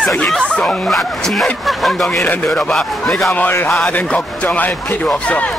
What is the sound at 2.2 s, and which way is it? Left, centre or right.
Speech, centre.